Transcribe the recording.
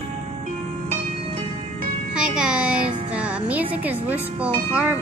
Hi guys, the music is Wistful Heart.